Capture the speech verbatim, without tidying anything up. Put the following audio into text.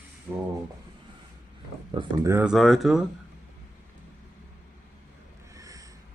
So, das von der Seite.